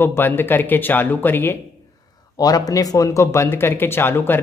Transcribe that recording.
बंद करके चालू करिए और अपने फ़ोन को बंद करके चालू करने।